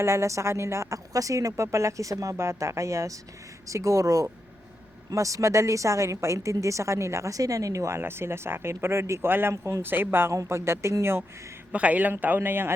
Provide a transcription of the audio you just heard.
Alala sa kanila. Ako kasi yung nagpapalaki sa mga bata, kaya siguro mas madali sa akin ipaintindi sa kanila kasi naniniwala sila sa akin. Pero di ko alam kung sa iba, kung pagdating nyo, baka ilang taon na yung